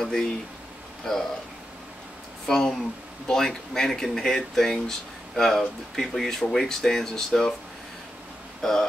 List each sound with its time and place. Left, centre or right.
0.0 s speech: centre
2.4 s speech: centre
8.6 s speech: centre